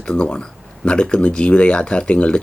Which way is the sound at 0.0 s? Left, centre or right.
Centre.